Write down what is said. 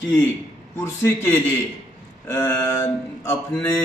की कुर्सी के लिए अपने।